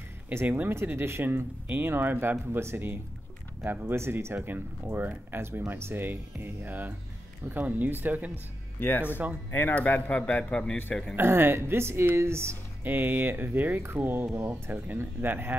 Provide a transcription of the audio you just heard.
Is a limited edition A&R Bad Publicity token, or as we might say, a, what we call them, news tokens? Yes. Is that what we call them? A&R Bad Pub, Bad Pub news token. This is a very cool little token that